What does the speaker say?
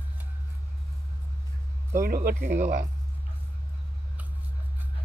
Tưới nước ít nha các bạn.